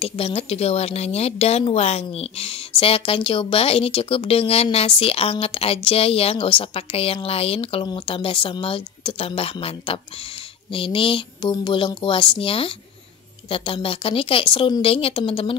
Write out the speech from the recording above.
Cantik banget juga warnanya dan wangi. Saya akan coba ini cukup dengan nasi anget aja ya, nggak usah pakai yang lain. Kalau mau tambah sambal itu tambah mantap. Nah, ini bumbu lengkuasnya kita tambahkan. Ini kayak serundeng ya teman-teman.